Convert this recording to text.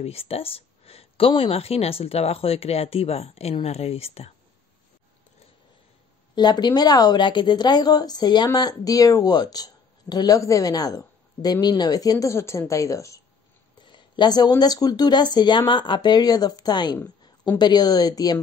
Revistas? ¿Cómo imaginas el trabajo de creativa en una revista? La primera obra que te traigo se llama Deer Watch, Reloj de Venado, de 1982. La segunda escultura se llama A Period of Time, un periodo de tiempo.